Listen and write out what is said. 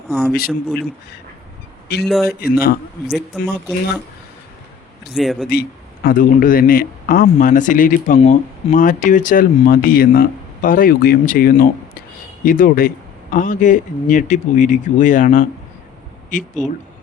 ആവശ്യം പോലും ഇല്ല എന്ന് വ്യക്തമാക്കുന്ന രേവതി അതുകൊണ്ട് തന്നെ ആ മനസ്സിലിരിപ്പങ്ങ് മാറ്റിവെച്ചാൽ മതിയെന്ന് പറയുകയും ചെയ്യുന്നു. ഇതോടെ ആകെ ഞെട്ടിപ്പോയിരിക്കുകയാണ് ഇപ്പോൾ.